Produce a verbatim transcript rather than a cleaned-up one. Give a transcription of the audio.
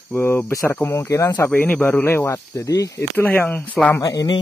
Besar kemungkinan sapi ini baru lewat. Jadi itulah yang selama ini.